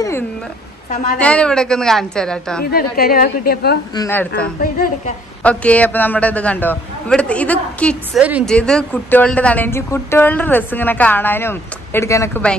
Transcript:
ഞാൻ ഇവിടെ ഒന്ന് കാണിച്ചു തരാം കേട്ടോ. എടുത്തോ. ഓക്കെ, അപ്പൊ നമ്മുടെ ഇത് കണ്ടോ, ഇവിടുത്തെ ഇത് കിഡ്സ്, ഒരു മിനിറ്റ്, ഇത് കുട്ടികളുടേതാണ്. എനിക്ക് കുട്ടികളുടെ ഡ്രസ്സ് ഇങ്ങനെ കാണാനും എടുക്കാനൊക്കെ ഭയങ്കര.